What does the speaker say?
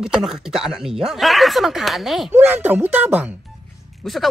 Bitaw nakakita anak niya. Unsa man ka ani? Mulantaw mutabang. Gusto ka.